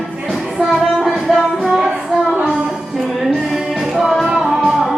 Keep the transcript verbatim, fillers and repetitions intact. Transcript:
사랑한다 줄 거야.